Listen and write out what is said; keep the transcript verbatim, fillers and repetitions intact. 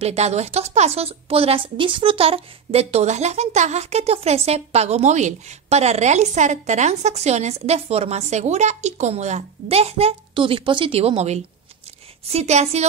Completado estos pasos, podrás disfrutar de todas las ventajas que te ofrece Pago Móvil para realizar transacciones de forma segura y cómoda desde tu dispositivo móvil. Si te ha sido